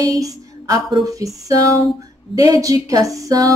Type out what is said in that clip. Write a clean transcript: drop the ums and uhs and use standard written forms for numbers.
À profissão, dedicação.